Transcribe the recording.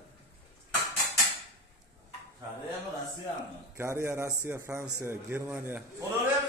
Koreyami, Rossiyami? Koreya, Rossiya, Fransiya, Germaniya. Bo'laverami?